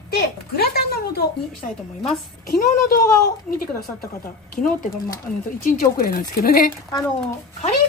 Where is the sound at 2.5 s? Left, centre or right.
Left.